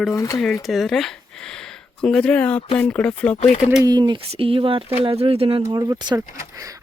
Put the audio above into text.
ಅಂತ ಹೇಳ್ತಾ ಇದ್ದಾರೆ. ಹಾಗಾದರೆ ಆ ಪ್ಲ್ಯಾನ್ ಕೂಡ ಫ್ಲಾಪು. ಯಾಕಂದರೆ ಈ ವಾರದಲ್ಲಾದರೂ ಇದನ್ನು ನೋಡ್ಬಿಟ್ಟು ಸ್ವಲ್ಪ.